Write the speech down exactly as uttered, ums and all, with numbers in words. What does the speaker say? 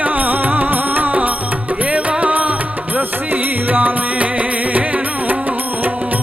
એવા રસીલા.